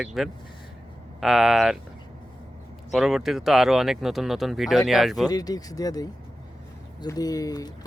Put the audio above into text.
দেখবেন। আর পরবর্তীতে তো আরও অনেক নতুন নতুন ভিডিও নিয়ে আসবো। ফ্রি টিপস দিয়ে দেই, যদি।